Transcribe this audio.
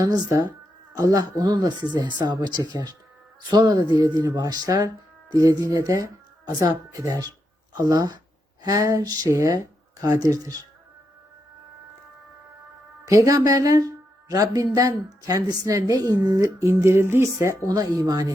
Da Allah onunla sizi hesaba çeker. Sonra da dilediğini bağışlar, dilediğine de azap eder. Allah her şeye kadirdir. Peygamberler Rabbinden kendisine ne indirildiyse ona iman